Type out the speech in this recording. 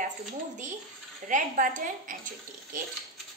Have to move the red button and you take it.